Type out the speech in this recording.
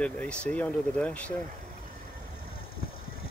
AC under the dash there.